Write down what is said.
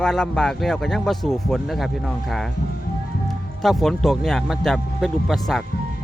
ว่าลำบากแล้วก็ยังบ่สู่ฝนนะครับพี่น้องค่ะ ถ้าฝนตกเนี่ยมันจะเป็นอุปสรรค